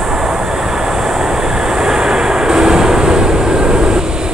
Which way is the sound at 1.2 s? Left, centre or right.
Centre.